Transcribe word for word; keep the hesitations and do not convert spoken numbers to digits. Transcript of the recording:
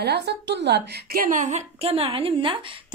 ثلاثة طلاب. كما كما علمنا.